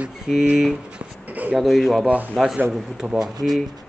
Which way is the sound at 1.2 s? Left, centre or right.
Right.